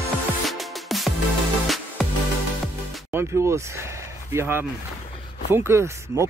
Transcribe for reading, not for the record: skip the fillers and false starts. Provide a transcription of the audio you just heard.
Moin Pyros, wir haben Funke Smoke.